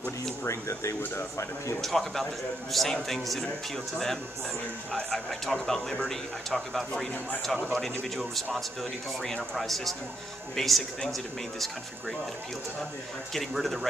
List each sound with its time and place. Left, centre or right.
0.5 s speech: left
1.8 s speech: centre
5.1 s speech: centre
13.3 s speech: centre